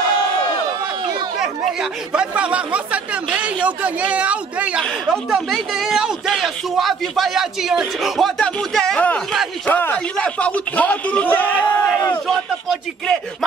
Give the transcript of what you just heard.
Aqui permeia, vai falar, nossa também, eu ganhei a aldeia. Eu também ganhei a aldeia, suave, vai adiante. Roda no DF, no RJ e leva o Rodo no DF, RJ, pode crer.